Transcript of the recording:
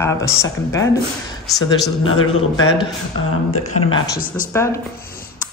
Have a second bed. So there's another little bed that kind of matches this bed.